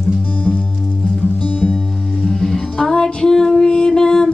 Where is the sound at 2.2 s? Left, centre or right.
Centre.